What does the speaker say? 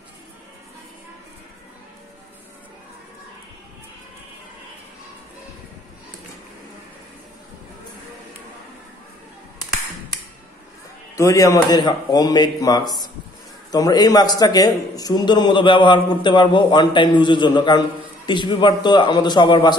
তৈরি আমাদের homemade mask. তো আমরা এই মাস্কটাকে সুন্দর মতো ব্যবহার করতে পারবো ওয়ান টাইম ইউজের জন্য, কারণ টিস্যু পেপার তো আমাদের সবার বাসায়।